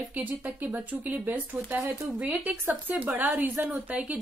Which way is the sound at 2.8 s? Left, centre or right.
Right.